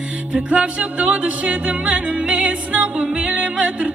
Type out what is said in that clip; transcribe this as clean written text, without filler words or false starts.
Приклав, щоб до душі ти мене міцно, бо міліметр.